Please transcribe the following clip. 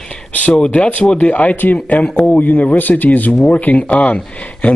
So that's what the ITMO University is working on. And